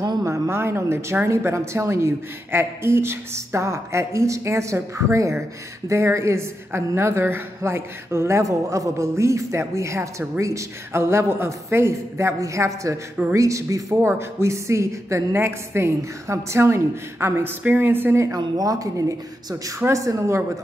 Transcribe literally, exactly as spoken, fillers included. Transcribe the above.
Blown my mind on the journey, but I'm telling you, at each stop, at each answered prayer, there is another like level of a belief that we have to reach, a level of faith that we have to reach before we see the next thing. I'm telling you, I'm experiencing it, I'm walking in it. So trust in the Lord with